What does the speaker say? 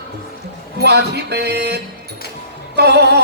ว่าทิเบต โต